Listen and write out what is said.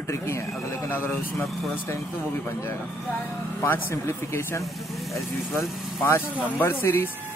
Tricky हैं अगर, लेकिन अगर उसमें थोड़ा सा टाइम तो वो भी बन जाएगा। 5 simplification as usual, 5 number series.